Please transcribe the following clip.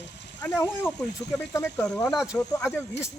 અને હું એવું પૂછ્યું કે ભાઈ, તમે કરવાના છો તો આજે 20